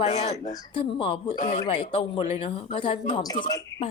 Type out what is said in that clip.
ไว้อะ ได้นะ ท่านหมอพูดอะไรไว้ตรงหมดเลยเนาะว่าท่านพร้อมที่จะไป